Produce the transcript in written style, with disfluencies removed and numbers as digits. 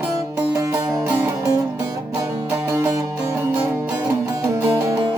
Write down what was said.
(no speech)